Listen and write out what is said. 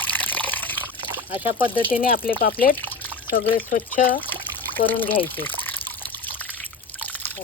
अशा पद्धतीने आपले पापलेट सगळे स्वच्छ करून घ्यायचे.